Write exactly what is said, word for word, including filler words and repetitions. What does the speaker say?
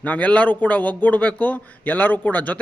ನಾವೆಲ್ಲರೂ ಕೂಡ ಒಗ್ಗೂಡಬೇಕು, ಎಲ್ಲರೂ ಕೂಡ ಜೊತೆ.